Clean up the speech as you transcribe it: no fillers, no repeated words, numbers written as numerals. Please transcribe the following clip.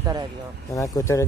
Ko'taradigan. Mana ko'taradigan.